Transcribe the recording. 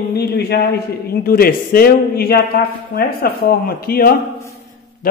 O milho já endureceu e já tá com essa forma aqui, ó.